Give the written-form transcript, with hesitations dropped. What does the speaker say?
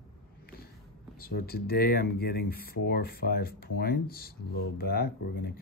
So today I'm getting 4 or 5 points, low back. We're going to